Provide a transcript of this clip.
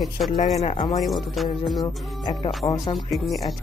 Headshot লাগে না আমারই মতো, তাদের জন্য একটা অসাম ট্রিক নিয়ে আজকে।